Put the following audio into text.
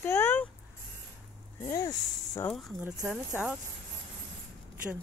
Yes, so I'm going to turn it out.